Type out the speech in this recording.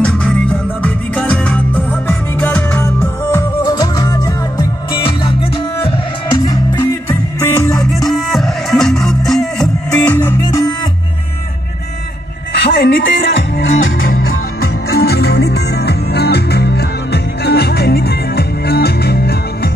کری جاندا بے بی کل راتوں، ہاں بے بی کل راتوں۔ تھوڑا جیہا ٹرکی لگدا، ٹرپی ٹرپی لگدا، مینوں تے ہپی لگدا۔ ہائے نی تیرا دلوں نی تیرا، ہائے نی تیرا۔